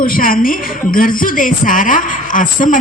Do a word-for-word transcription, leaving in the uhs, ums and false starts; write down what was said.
घोषाने गरजू दे सारा आसमंत.